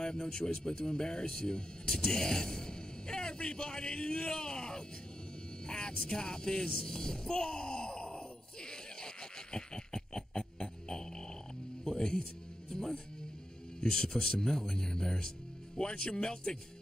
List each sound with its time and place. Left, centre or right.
0.0 s a man's voice: left
8.6 s laughter: left
11.8 s music: left
13.7 s speech: centre